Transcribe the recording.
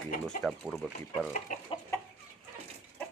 Gilus campur bekiper.